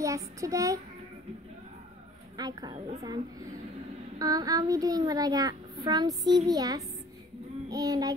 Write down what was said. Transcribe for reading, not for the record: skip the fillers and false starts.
Today, iCarly's on. I'll be doing what I got from CVS, and I